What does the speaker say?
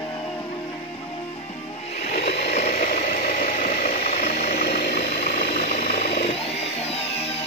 (no speech)